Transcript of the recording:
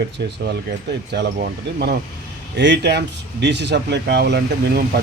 చేసే వాళ్ళకైతే ఇది చాలా బాగుంటుంది. మనం 8 amps DC supply కావాలంటే మినిమం.